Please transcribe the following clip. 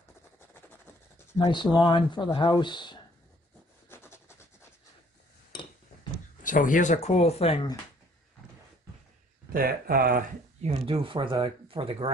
Nice lawn for the house. So here's a cool thing that you can do for the grass.